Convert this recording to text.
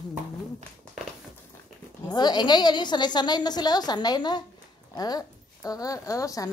Oh, eh ngayon, sanay-sanay na sila. Oh, sanay na. Oh, sanay.